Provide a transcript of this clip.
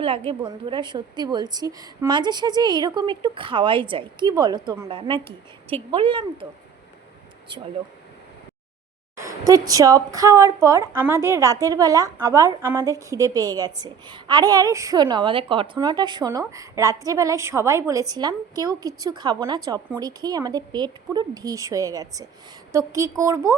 লাগে বন্ধুরা, সত্যি বলছি, মাঝে সাঝে এইরকম একটু খাওয়াই যায়, কি বলো তোমরা, নাকি ঠিক বললাম তো? চলো। তো চপ খাওয়ার পর আমাদের রাতের বেলা আবার আমাদের খিদে পেয়ে গেছে। আরে আরে শোনো, আমাদের কথনাটা শোনো। রাত্রেবেলায় সবাই বলেছিলাম কেউ কিচ্ছু খাবো না, চপ মুড়ি খেয়েই আমাদের পেট পুরো ঢিস হয়ে গেছে। তো কি করব?